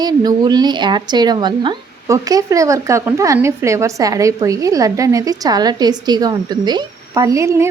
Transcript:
నువ్వుల్ని add చేయడం వలన ఒకే flavour కాకుండా అన్ని ఫ్లేవర్స్ యాడ్ అయిపోయి లడ్డు అనేది చాలా టేస్టీగా ఉంటుంది. పల్లీల్ని